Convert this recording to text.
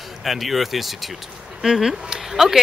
And the Earth Institute. Okay.